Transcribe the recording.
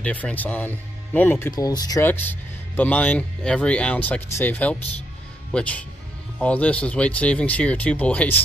Difference on normal people's trucks, but mine, every ounce I could save helps, which all this is weight savings here too, boys.